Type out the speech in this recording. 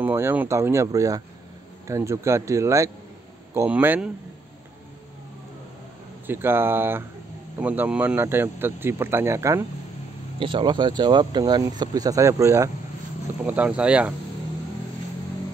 Semuanya mengetahuinya bro ya. Dan juga di like, komen jika teman-teman ada yang dipertanyakan. Insya Allah saya jawab dengan sebisa saya bro ya, sepengetahuan saya.